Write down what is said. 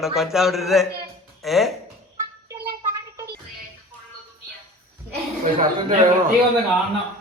കൊച്ചവിടെ. പ്രത്യേകം ഒന്ന് കാണണം.